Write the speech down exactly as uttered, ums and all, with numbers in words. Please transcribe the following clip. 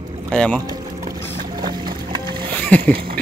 Kaya mo?